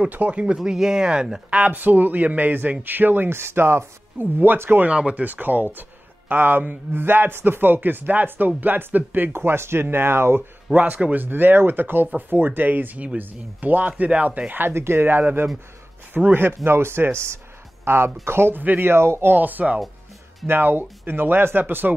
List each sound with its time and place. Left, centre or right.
0.1 s speech: right
0.6 s speech: centre
1.6 s speech: right
3.3 s speech: right
4.8 s speech: right
5.2 s speech: right
9.3 s speech: right
10.7 s speech: right
14.7 s speech: right
16.3 s speech: right
19.3 s speech: right
20.4 s speech: right